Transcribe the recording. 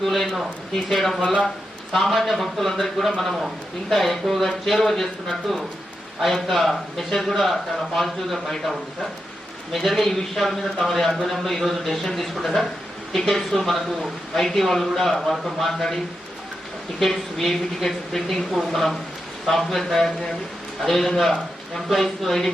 Queue line తీసేయడం వల్ల సామాన్య భక్తులందరికీ కూడా మనము ఇంకా ఎక్కువగా చేరువ చేస్తున్నట్టు ఆ యొక్క మెసేజ్ కూడా చాలా పాజిటివ్గా బయట ఉంది సార్. మేజర్గా ఈ విషయాల మీద తమరి ఆధ్వర్యంలో ఈరోజు డెసిషన్ తీసుకుంటే సార్, టికెట్స్ మనకు IT వాళ్ళు కూడా వాళ్ళతో మాట్లాడి tickets, VIP tickets printing కు మనం సాఫ్ట్వేర్ తయారు చేయాలి. అదేవిధంగా ఎంప్లాయీస్ ఐడి.